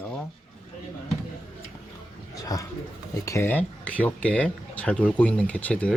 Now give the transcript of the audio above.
자, 이렇게 귀엽게 잘 놀고 있는 개체들.